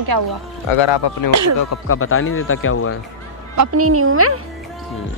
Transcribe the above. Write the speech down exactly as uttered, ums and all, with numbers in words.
क्या हुआ? अगर आप अपने होते तो कब का बता नहीं देता क्या हुआ है। अपनी नहीं हूँ मैं।